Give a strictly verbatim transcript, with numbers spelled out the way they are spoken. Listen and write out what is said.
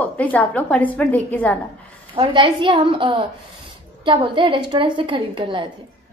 Please आप लोग participate देख के जाना। और गाइस ये हम आ, क्या बोलते हैं, रेस्टोरेंट से खरीद कर लाए थे।